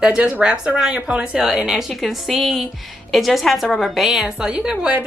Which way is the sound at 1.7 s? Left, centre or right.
Centre.